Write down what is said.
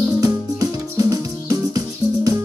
(no speech)